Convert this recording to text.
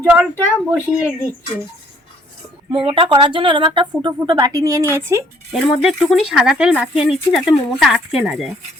জলটা বসিয়ে দিচ্ছি। মোমোটা করার জন্য এরকম একটা ফুটো ফুটো বাটি নিয়ে নিয়েছি। এর মধ্যে একটুখানি সাদা তেল মাখিয়ে নিচ্ছি যাতে মোমোটা আটকে না যায়।